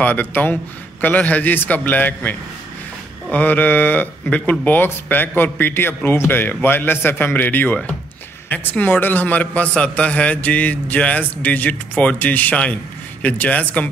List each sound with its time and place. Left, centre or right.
0.0 s speech: left